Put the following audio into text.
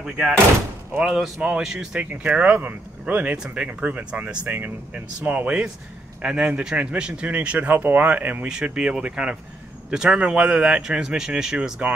We got a lot of those small issues taken care of and really made some big improvements on this thing in small ways. And then the transmission tuning should help a lot, and we should be able to kind of determine whether that transmission issue is gone.